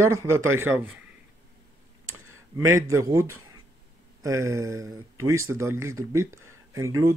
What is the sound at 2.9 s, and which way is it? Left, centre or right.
Speech, centre.